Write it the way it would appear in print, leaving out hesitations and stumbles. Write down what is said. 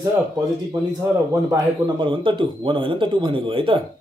छ, पोजिटिभ पनि छ र 1 बाहेकको नम्बर हो नि त 2, 1 होइन नि त 2 भनेको है त।